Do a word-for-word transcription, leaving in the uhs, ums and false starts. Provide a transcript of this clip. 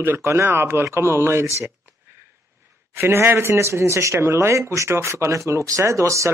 القناة عبر القمر نايل سات. في نهاية الناس ما تنساش تعمل لايك واشتراك في قناة ملوك ساد، والسلام.